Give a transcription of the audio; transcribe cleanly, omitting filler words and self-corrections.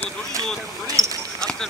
After.